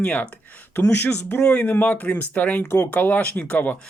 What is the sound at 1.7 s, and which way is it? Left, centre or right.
Speech, left.